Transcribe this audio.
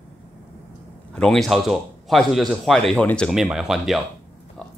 很容易操作。坏处就是坏了以后，你整个面板要换掉。